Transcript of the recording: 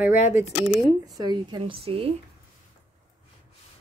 My rabbit's eating, so you can see.